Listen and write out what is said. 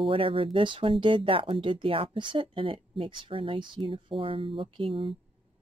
Whatever this one did, that one did the opposite, and it makes for a nice uniform looking.